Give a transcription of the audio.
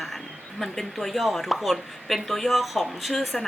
าน มันเป็นตัวย่อทุกคน เป็นตัวย่อของชื่อสน